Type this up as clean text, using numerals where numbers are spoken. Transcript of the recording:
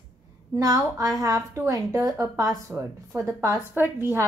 Now I have to enter a password. For the password, we have